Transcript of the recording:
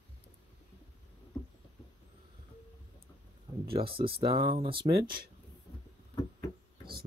Adjust this down a smidge.